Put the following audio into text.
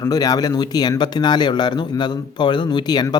രാവിലെ 184 ഉള്ളായിരുന്നു, ഇന്നത് ഇപ്പോൾ 180.